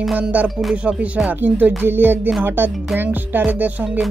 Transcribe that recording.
ইমানদার police officer. কিন্তু jelly একদিন হঠাৎ গ্যাংস্টারদের সঙ্গে